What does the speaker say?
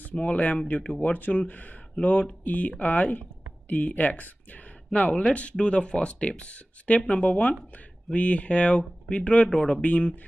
Small m due to virtual load EIDX. Now let's do the first steps. Step number 1, we draw a beam.